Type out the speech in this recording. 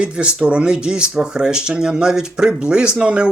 Обидві сторони дійства хрещення навіть приблизно не.